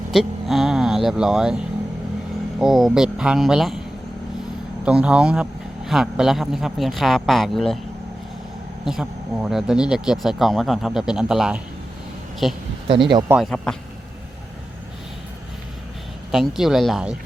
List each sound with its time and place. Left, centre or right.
0.1 s a man's voice: centre
4.9 s a man's voice: centre
8.8 s a man's voice: centre
12.9 s speech: right
13.3 s a man's voice: centre
16.3 s a man's voice: centre